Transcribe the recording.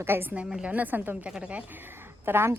काहीच नाही म्हटलं नसन तुमच्याकडे काय तर. आमच्या.